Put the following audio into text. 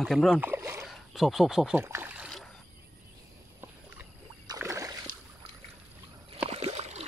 Camera on. Stop, stop, stop, stop.